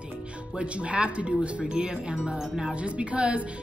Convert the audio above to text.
What you have to do is forgive and love. Now, just because